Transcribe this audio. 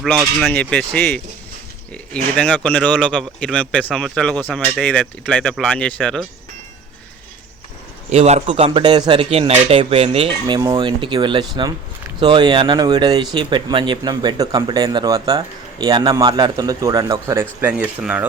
Problem అవుతుందని చెప్పేసి ఈ విధంగా కొన్ని రోజులు ఒక 20-30 సంవత్సరాల కోసం అయితే ఇది ఇట్లయితే ప్లాన్ చేశారు. ఈ వర్క్ కంప్లీట్ అయ్యేసరికి నైట్ అయిపోయింది. మేము ఇంటికి వెళ్ళొచ్చినాం. సో ఈ అన్నను వీడియో తీసి పెట్టమని చెప్పినాం. బెడ్ కంప్లీట్ అయిన తర్వాత ఈ అన్న మాట్లాడుతుండో చూడండి, ఒకసారి ఎక్స్ప్లెయిన్ చేస్తున్నాడు.